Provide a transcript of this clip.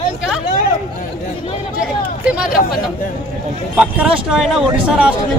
ఇంకా సింహాద్రి అప్పన్న. పక్క రాష్ట్రం అయినా ఒడిశా రాష్ట్రం.